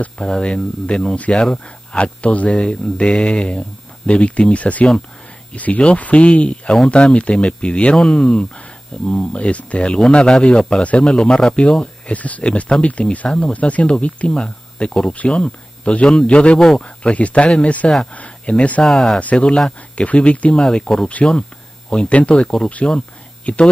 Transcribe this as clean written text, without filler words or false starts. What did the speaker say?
Para denunciar actos de victimización. Y si yo fui a un trámite y me pidieron alguna dádiva para hacérmelo más rápido, me están victimizando, me están haciendo víctima de corrupción. Entonces yo debo registrar en esa cédula que fui víctima de corrupción o intento de corrupción. Y todo.